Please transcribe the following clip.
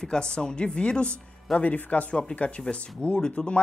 Verificação de vírus, para verificar se o aplicativo é seguro e tudo mais.